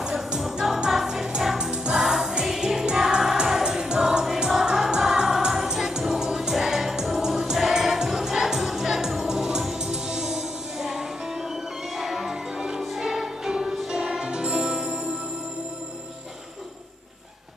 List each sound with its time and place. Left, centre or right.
0.0 s music: centre
2.0 s music: centre